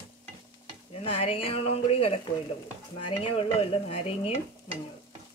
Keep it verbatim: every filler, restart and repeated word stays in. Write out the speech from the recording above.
പിന്നെ നാരങ്ങ വെള്ളവും കൂടി കലക്കും അതിന്റെ കൂടെ. നാരങ്ങ വെള്ളമല്ല, നാരങ്ങയും മഞ്ഞളും.